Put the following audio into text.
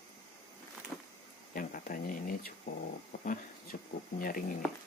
Yang katanya ini cukup nyaring ini.